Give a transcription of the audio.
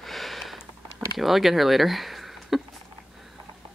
Okay, well, I'll get her later.